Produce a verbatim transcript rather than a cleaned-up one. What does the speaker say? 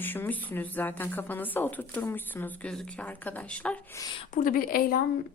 Düşünmüşsünüz zaten, kafanızda oturtturmuşsunuz gözüküyor arkadaşlar. Burada bir eylem.